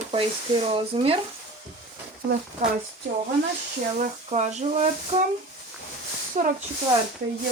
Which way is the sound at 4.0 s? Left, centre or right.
Right.